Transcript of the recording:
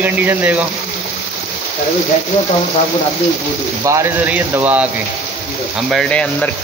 Condition देखो, बारिश हो रही है दबा के, हम बैठे हैं अंदर।